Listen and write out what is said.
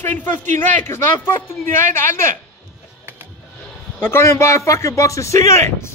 Spend 15 rand, because now I'm 15 rand under. I can't even buy a fucking box of cigarettes.